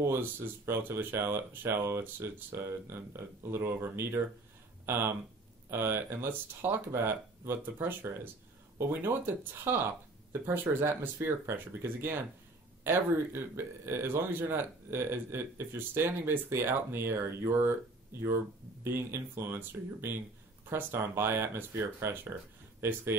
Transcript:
Pool is relatively shallow. It's a little over a meter. And let's talk about what the pressure is. Well, we know at the top the pressure is atmospheric pressure because, again, as long as you're not, if you're standing basically out in the air, you're being influenced or you're being pressed on by atmospheric pressure. Basically,